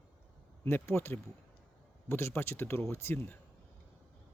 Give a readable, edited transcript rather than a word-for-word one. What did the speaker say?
непотребу, будеш бачити дорогоцінне.